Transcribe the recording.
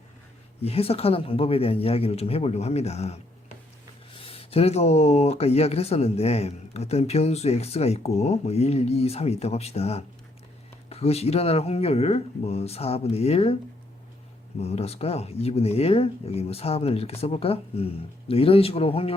이 해석하는 방법에 대한 이야기를 좀 해보려고 합니다. 전에도 아까 이야기를 했었는데 어떤 변수 x가 있고 뭐 1, 2, 3이 있다고 합시다. 그것이 일어날 확률 뭐 4분의 1, 뭐 뭐라 쓸까요? 2분의 1, 여기 뭐 4분의 1 이렇게 써볼까요? 뭐 이런 식으로 확률.